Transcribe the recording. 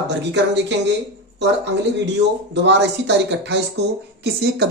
वर्गीकरण देखेंगे और अगली वीडियो दोबारा इसी तारीख 28 को किसी एक कवि।